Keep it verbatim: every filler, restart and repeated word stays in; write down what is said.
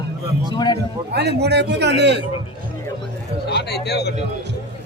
మూడు అయిపోతుంది.